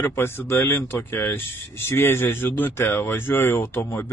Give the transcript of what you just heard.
Pasidalint tokią šviežią žinutę, važiuoju automobiliu.